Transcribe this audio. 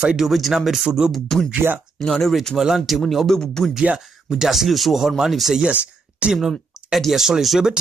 Deɛ ɔbɛgyina midfield, wabubu ndua nea ɔne Richmond Lamptey mu, nea ɔbɛbubu ndua Mudasili so wɔ hɔ nom anim sɛ yes, team no ɛdeɛ solid so. Yɛbɛtumi.